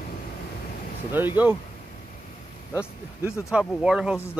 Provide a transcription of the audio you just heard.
So there you go. This is the type of water hoses.